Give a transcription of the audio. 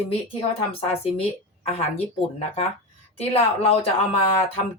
มิที่เขาทำซาซิมิอาหารญี่ปุ่นนะคะ ที่เราจะเอามาทำ